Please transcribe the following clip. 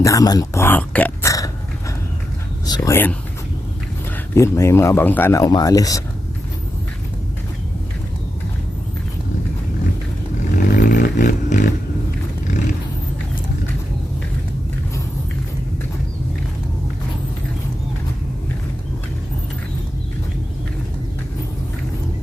Daman Pocket. So ayan. Yun, may mga bangka na umaalis.